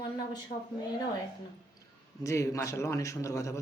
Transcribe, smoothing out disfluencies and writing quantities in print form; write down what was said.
না, আবার সব মেয়েরাও এক না। জি, মাশাআল্লাহ, অনেক সুন্দর কথা।